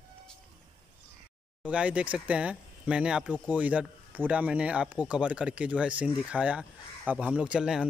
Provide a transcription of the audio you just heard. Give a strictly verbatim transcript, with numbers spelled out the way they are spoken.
तो गाइस देख सकते हैं मैंने आप लोग को इधर पूरा मैंने आपको कवर करके जो है सीन दिखाया। अब हम लोग चल रहे हैं।